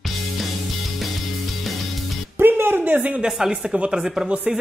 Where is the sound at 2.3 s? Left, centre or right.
Right.